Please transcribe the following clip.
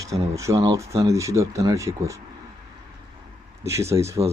Tane var. Şu an 6 tane dişi, 4 tane erkek var. Dişi sayısı fazla.